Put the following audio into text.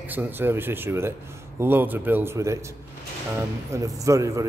Excellent service history with it, loads of bills with it, and a very, very